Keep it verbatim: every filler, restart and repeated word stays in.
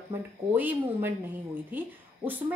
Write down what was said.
कोई मूवमेंट नहीं हुई थी, उसमें।